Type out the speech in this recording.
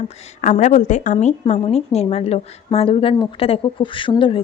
আমরা বলতে আমি, মামুনি, নির্মাল্য। মা দুর্গার মুখটা দেখো খুব সুন্দর হয়েছে।